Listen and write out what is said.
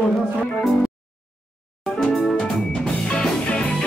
(no speech)